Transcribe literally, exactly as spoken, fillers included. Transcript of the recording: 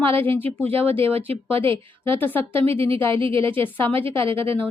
महाराज यांची पूजा व देवाची पदे रथसप्तमी दिनी गायली गेल्याचे सामाजिक कार्यकर्ते.